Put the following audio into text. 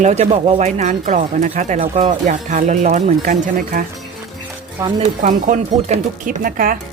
เราจะบอกว่าไว้นานกรอบนะคะ แต่เราก็อยากทานร้อนๆเหมือนกันใช่ไหมคะ ความหนืดความข้นพูดกันทุกคลิปนะคะ